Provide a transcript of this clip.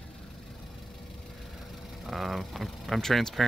I'm transparent.